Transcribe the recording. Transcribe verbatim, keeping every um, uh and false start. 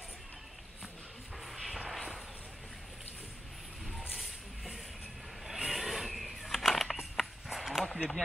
On voit qu'il est bien.